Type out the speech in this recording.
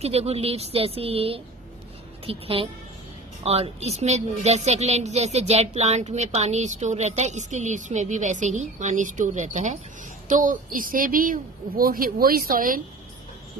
कि देखो लीव्स जैसी ये ठीक है, और इसमें जैसे सेकलेंट जैसे जेड प्लांट में पानी स्टोर रहता है, इसके लीव्स में भी वैसे ही पानी स्टोर रहता है। तो इसे भी वही सॉइल।